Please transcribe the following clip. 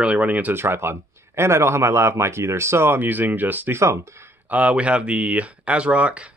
Currently running into the tripod. And I don't have my lav mic either, so I'm using just the phone. We have the ASRock.